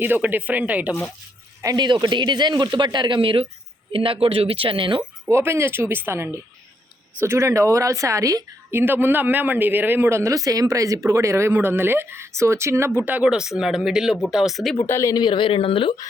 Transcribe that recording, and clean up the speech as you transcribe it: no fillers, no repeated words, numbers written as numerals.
ఇది ఒక different item. And ఇది ఒకటి, ఈ డిజైన్ గుర్తుపట్టారుగా మీరు, ఇందాక కూడా చూపించాను నేను, ఓపెన్ చేసి చూపిస్తానండి. సో చూడండి ఓవరాల్ శారీ. ఇంతకుముందు అమ్మామండి ఇవి 2300, సేమ్ ప్రైస్ ఇప్పుడు కూడా 2300. సో చిన్న బుట్టా కూడా వస్తుంది మేడం, మిడిల్లో బుట్టా వస్తుంది. బుట్టా లేనివి 2200.